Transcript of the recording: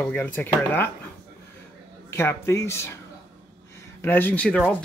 We got to take care of that. Cap these. And as you can see, they're all